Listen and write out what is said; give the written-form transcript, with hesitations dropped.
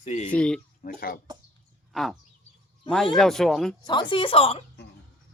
สี่ สี่ นะครับ อ้าวมาอีกแล้วสอง 242